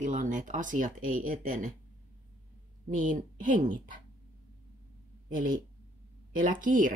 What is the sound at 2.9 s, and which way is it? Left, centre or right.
Speech, right.